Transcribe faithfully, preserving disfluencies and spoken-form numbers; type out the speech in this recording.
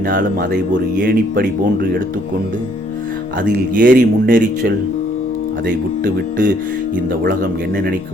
அதை ஒரு ஏணிப்படி போன்று எடுத்துக்கொண்டு அதில் ஏறி முன்னேறிச் செல். அதை விட்டுவிட்டு இந்த உலகம் என்ன நினைக்கும்?